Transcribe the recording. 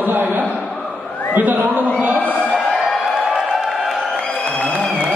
मजा आएगा। With a round of applause.